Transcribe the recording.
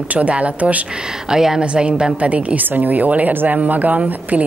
Csodálatos, a jelmezeimben pedig iszonyú jól érzem magam.